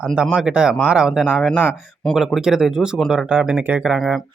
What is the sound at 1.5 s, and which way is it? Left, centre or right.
Speech, centre.